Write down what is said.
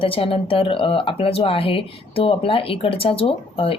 त्याच्यानंतर आपला जो आहे तो आपला इकडचा जो.